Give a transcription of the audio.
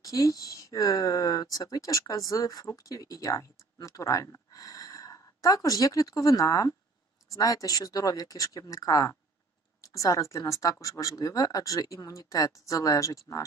Це витяжка з фруктів і ягід, натуральна. Також є клітковина. Знаєте, що здоров'я кишківника зараз для нас також важливе, адже імунітет залежить наш.